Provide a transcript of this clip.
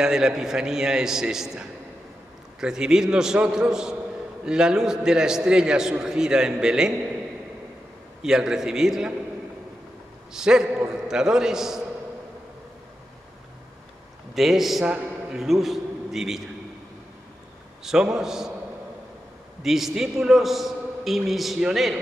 De la Epifanía es esta: recibir nosotros la luz de la estrella surgida en Belén y al recibirla, ser portadores de esa luz divina. Somos discípulos y misioneros.